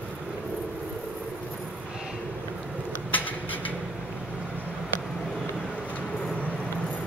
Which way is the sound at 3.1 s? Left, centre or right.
Left.